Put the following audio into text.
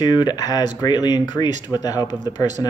Has greatly increased with the help of the personnel.